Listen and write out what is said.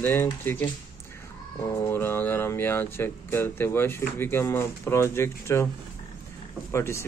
हैं, ठीक है। और अगर हम यहाँ चेक करते, why should become a project।